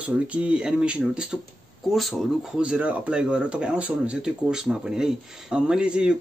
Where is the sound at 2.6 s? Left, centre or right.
Right.